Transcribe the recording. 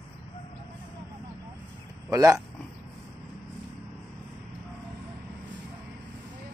Wala.